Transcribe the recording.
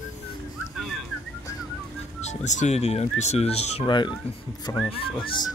So you can see the NPCs right in front of us.